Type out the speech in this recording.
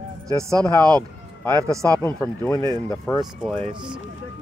Just somehow, I have to stop him from doing it in the first place.